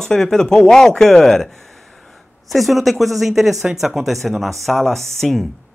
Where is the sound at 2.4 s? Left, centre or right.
Centre.